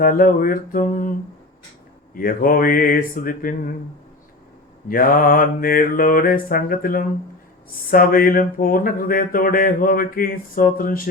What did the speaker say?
തല ഉയർത്തും. യഹോവയെ സ്തുതിപ്പിൻ. ഞാൻ നേരുള്ളവരുടെ സംഘത്തിലും സഭയിലും പൂർണ്ണ ഹൃദയത്തോടെ യഹോവയ്ക്ക് സ്തോത്രം.